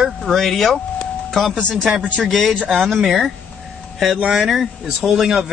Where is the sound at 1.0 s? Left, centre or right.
Centre.